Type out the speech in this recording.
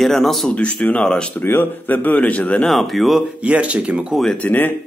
Yere nasıl düştüğünü araştırıyor ve böylece de ne yapıyor? Yer çekimi kuvvetini